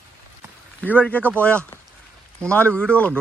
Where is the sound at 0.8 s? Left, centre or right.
Centre.